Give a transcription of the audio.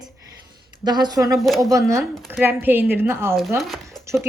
Daha sonra bu Oba'nın krem peynirini aldım. Çok